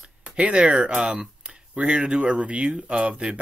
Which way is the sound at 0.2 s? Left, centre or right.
Right.